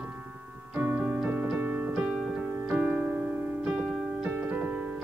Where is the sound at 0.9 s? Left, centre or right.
Centre.